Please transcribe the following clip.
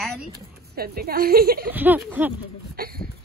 عادي. صدق.